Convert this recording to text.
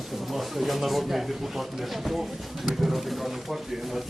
Будь ласка, я народний депутат Ляшко від Радикальної партії Геннадій.